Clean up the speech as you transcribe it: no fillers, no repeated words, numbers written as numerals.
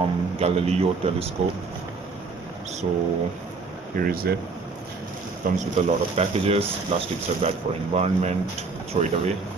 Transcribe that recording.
Galileo telescope. So here is it. Comes with a lot of packages. Plastics are bad for environment. Throw it away.